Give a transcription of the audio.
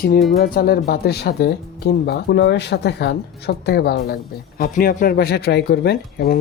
চিনির গুঁড়া চালের ভাতের সাথে কিংবা পোলাওয়ের সাথে খান, সব থেকে ভালো লাগবে। আপনি আপনার বাসায় ট্রাই করবেন এবং